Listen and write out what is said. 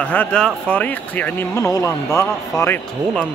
هذا فريق يعني من هولندا، فريق هولندا.